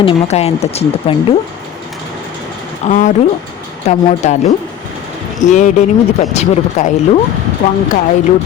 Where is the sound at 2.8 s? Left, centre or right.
Left.